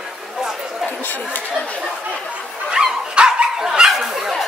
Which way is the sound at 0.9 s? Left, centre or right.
Left.